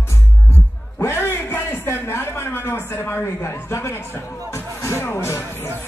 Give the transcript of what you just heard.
Where real gallus them now? The man know say them are real gallus. Drop an extra. You know what.